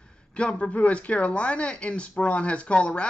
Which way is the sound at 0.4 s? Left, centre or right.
Centre.